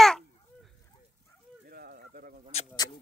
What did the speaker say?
Mira la perra con la de.